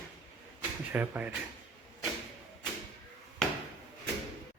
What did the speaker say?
अशा या पायऱ्या.